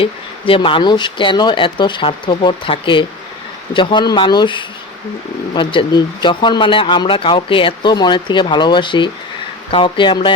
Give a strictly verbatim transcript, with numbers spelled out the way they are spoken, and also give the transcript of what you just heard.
যে মানুষ কেন এত স্বার্থপর থাকে। যখন মানুষ যখন মানে আমরা কাউকে এত মনের থেকে ভালোবাসি, কাউকে আমরা।